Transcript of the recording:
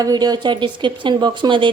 व्हिडिओच्या डिस्क्रिप्शन बॉक्समध्ये.